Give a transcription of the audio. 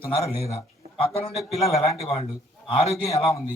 లేదా, పక్కనుండే పిల్లలు ఎలాంటి వాళ్ళు, ఆరోగ్యం ఎలా ఉంది.